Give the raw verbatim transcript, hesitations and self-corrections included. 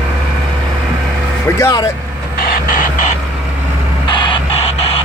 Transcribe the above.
We got it.